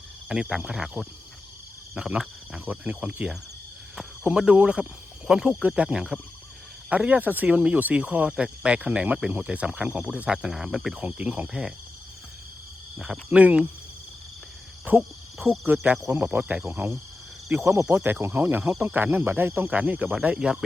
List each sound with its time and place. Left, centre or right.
0.3 s speech: centre
2.6 s cricket: right
4.2 s speech: centre
13.0 s speech: centre
14.9 s cricket: right
16.1 s speech: centre
17.7 s speech: right
19.8 s cricket: right
20.2 s speech: centre